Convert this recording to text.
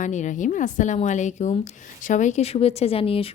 রহিম। আসসালামু আলাইকুম। সবাইকে শুভেচ্ছা জানিয়ে।